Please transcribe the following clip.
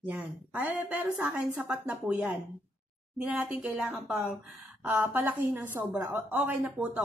Yan. Pero sa akin, sapat na po yan. Hindi na natin kailangan pang palakihin ng sobra. Okay na po to.